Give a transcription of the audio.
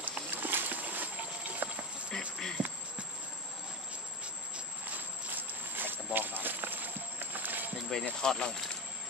កាច់ដបងបាទលេងវេនេះថតឡើយ។